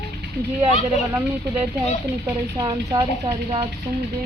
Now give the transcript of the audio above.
جی ہاں، جیڑھے ویلے امی کوں ݙیہدے ہیں اتنی پریشان، ساری ساری رات سمدی۔